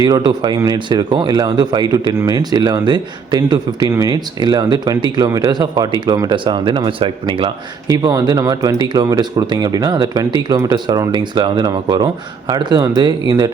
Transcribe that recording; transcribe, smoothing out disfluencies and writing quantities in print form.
0 to 5 minutes இருக்கும், இல்லை வந்து 5 to 10 minutes, இல்லை வந்து 10 to 15 minutes, இல்லை வந்து 20 கிலோமீட்டர்ஸாக 40 கிலோமீட்டர்ஸாக வந்து நம்ம செலக்ட் பண்ணிக்கலாம். இப்போ வந்து நம்ம 20 கிலோமீட்டர்ஸ் கொடுத்தீங்க அப்படின்னா அந்த 20 கிலோமீட்டர்ஸ் சரௌண்டிங்ஸில் வந்து நமக்கு வரும். அடுத்தது வந்து இந்த